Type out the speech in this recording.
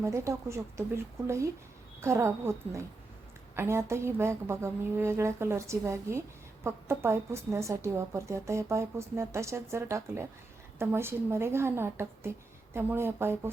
टाकू शकतो, बिलकुलही खराब होत नाही. आणि आता ही बॅग बघा, मी वेगळ्या कलरची बॅग ही फक्त पाय पुसण्यासाठी वापरते. आता या पाय पुसण्या तशाच जर टाकल्या तर मशीनमध्ये घाण अटकते, त्यामुळे या पाय.